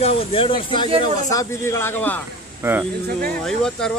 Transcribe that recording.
ಈಗ ಒಂದ್ 2 ವರ್ಷ ಆಗಿರೋ ಹೊಸ ಬೀದಿಗಳಾಗವ. ಇನ್ನು 50-60.